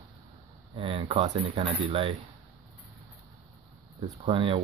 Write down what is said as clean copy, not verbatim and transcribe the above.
and cause any kind of delay. There's plenty of